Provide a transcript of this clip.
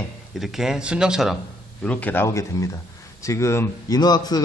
이렇게 순정처럼 이렇게 나오게 됩니다. 지금 이노학스.